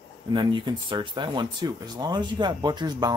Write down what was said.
And then you can search that one too. As long as you got Butcher's Bounty.